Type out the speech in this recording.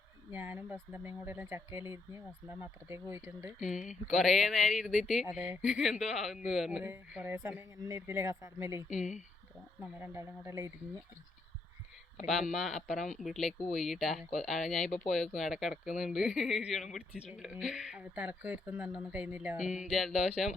ഞാനും വസന്തമ്മയും കൂടെ എല്ലാം ചക്കയിലിരിഞ്ഞ് വസന്തമ്മ അപ്പുറത്തേക്ക് പോയിട്ടുണ്ട്. കുറേ നേരം ഇരുന്നിട്ട് എന്തോ ആവുന്നു പറഞ്ഞു. അതെ, കുറേ സമയം ഇങ്ങനെ ഇരുന്നില്ലേ കസാർമേലേ. അപ്പോൾ നമ്മ രണ്ടാളും കൂടെ എല്ലാം ഇരിഞ്ഞ്. അപ്പൊ അമ്മ അപ്പുറം വീട്ടിലേക്ക് പോയിട്ടാ. ഞാൻ ഇപ്പൊ പോയേക്കും, അവിടെ കിടക്കുന്നുണ്ട്, ക്ഷീണം പിടിച്ചിട്ടുണ്ട്. അത് തലക്ക് വരുത്തുന്നുണ്ടൊന്നും കഴിയുന്നില്ല. ജലദോഷം.